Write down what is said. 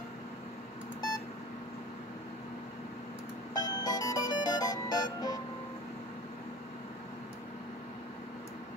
(no speech)